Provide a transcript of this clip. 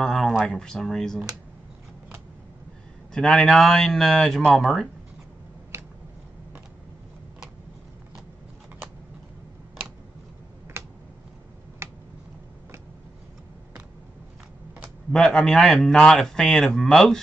I don't like him for some reason. To 99, Jamal Murray. But, I mean, I am not a fan of most